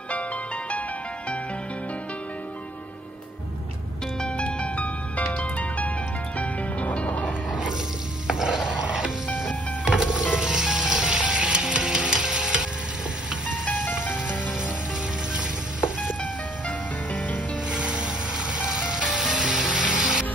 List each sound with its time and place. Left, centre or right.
4.2 s music: left
8.3 s stir: centre
9.8 s music: centre
16.6 s music: left
17.6 s music: right
19.1 s spray: centre